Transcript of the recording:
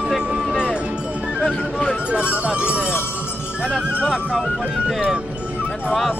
Decline, pentru noi s-a purtat bine, ca ne-ați fac ca un părinte, pentru.